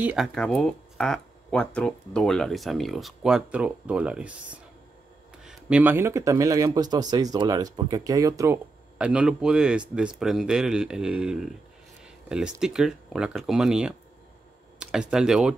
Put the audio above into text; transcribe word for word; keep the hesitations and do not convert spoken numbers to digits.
Y acabó a cuatro dólares, amigos. cuatro dólares. Me imagino que también le habían puesto a seis dólares, porque aquí hay otro. No lo pude des- desprender el, el, el sticker o la calcomanía. Ahí está el de ocho.